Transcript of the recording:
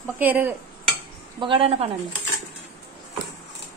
ಬೊಕ್ಕ ಬೊಗಡನ ಪಣಲ್ಲ.